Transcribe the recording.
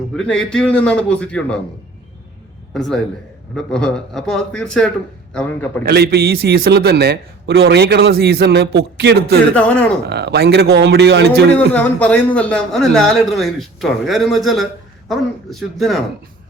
ഒരു നെഗറ്റീവിൽ നിന്നാണ് പോസിറ്റീവ് ഉണ്ടാകുന്നത്, മനസ്സിലായില്ലേ? അപ്പൊ അത് തീർച്ചയായിട്ടും അവൻ കപ്പടിക്കും. അല്ല, ഇപ്പൊ ഈ സീസണിൽ തന്നെ ഒരു ഉറങ്ങിക്കിടന്ന സീസണിന് പൊക്കിയെടുത്ത് എടുത്ത് അവനാണ്. ഭയങ്കര കോമഡി കാണിച്ചു. കോമഡി എന്ന് പറഞ്ഞാൽ അവൻ പറയുന്നതെല്ലാം അവന് ലാലേട്ടന് ഭയങ്കര ഇഷ്ടമാണ്. കാര്യം എന്ന് വെച്ചാൽ അവൻ ശുദ്ധനാണ്.